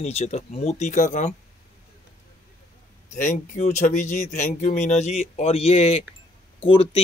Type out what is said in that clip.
नीचे तक मोती का काम। Thank you Chhavi ji, thank you Meena ji. और ये कुर्ती।